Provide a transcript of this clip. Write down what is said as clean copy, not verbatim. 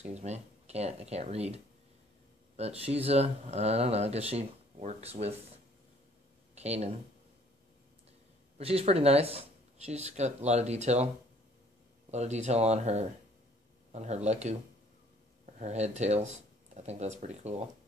Excuse me, I can't read. But she's a, I don't know, I guess she works with Kanan. But she's pretty nice. She's got a lot of detail. A lot of detail on her lekku, her head tails. I think that's pretty cool.